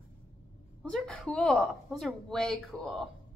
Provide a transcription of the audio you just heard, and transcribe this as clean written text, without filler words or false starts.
Those are cool. Those are way cool.